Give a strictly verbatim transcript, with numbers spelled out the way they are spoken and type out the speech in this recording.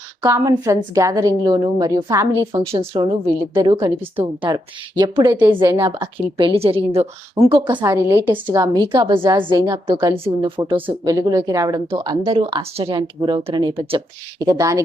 Common friends gathering లోను మరియు family functions లోను వీళ్ళిద్దరూ కనిపిస్తూ ఉంటారు. ఎప్పుడైతే జైనాబ్ అఖిల్ పెళ్లి జరిగిందో, ఇంకొకసారి లేటెస్ట్ గా మిహికా బజాజ్ జైనాబ్ తో కలిసి ఉన్న ఫొటోస్ వెలుగులోకి రావడంతో అందరూ ఆశ్చర్యానికి గురవుతున్న నేపథ్యం. ఇక దాని.